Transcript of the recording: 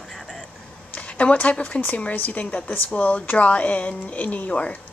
Habit. And what type of consumers do you think that this will draw in New York?